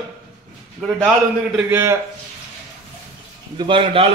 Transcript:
இங்கிட்ட டால் வந்துகிட்டு இருக்கு. இது பாருங்க, டால்.